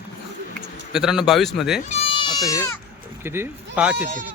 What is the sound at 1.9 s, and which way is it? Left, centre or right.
Goat, left.